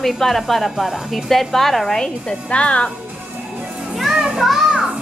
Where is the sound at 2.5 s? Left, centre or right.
Left.